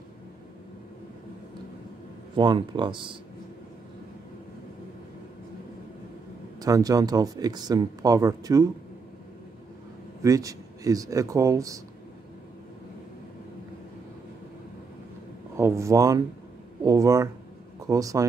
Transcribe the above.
1 plus tangent of x in power 2, which is equals of 1 over cosine.